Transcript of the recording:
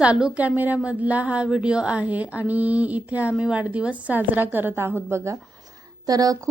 चालू कॅमेऱ्यामधला हा व्हिडिओ आहे आणि इथे आम्ही वाढदिवस साजरा करत आहोत बघा. तर खूप.